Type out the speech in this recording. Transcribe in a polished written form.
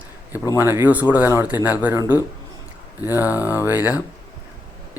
ఇప్పుడు మన వ్యూస్ కూడా కనబడతాయి, 42,000.